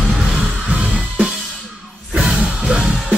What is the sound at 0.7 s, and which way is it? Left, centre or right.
Music, centre.